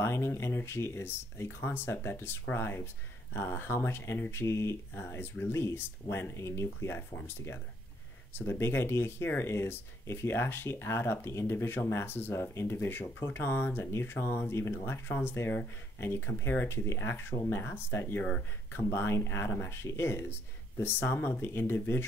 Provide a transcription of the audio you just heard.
Combining energy is a concept that describes how much energy is released when a nuclei forms together. So the big idea here is if you actually add up the individual masses of individual protons and neutrons, even electrons there, and you compare it to the actual mass that your combined atom actually is, the sum of the individual